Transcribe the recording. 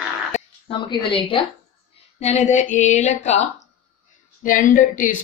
നമുക്കിതിലേക്ക് ഞാനിത് ഏലക്ക 2 ടീസ്പൂൺ.